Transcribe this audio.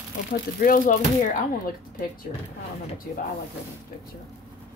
We'll put the drills over here. I want to look at the picture. I don't know about you, but I like looking at the picture.